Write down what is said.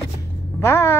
Bye.